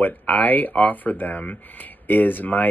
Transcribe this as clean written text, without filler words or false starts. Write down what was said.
What I offer them is my